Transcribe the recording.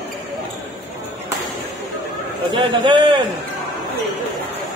小心，小心！